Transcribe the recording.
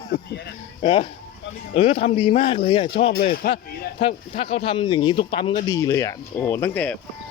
เออ เออทำดีมากเลยอ่ะชอบเลย ถ้าเขาทำอย่างนี้ทุกปั๊มก็ดีเลยอ่ะโอ้โหตั้งแต่